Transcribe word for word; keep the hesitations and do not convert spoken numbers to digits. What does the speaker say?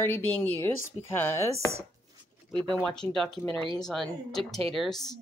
Already being used because we've been watching documentaries on dictators.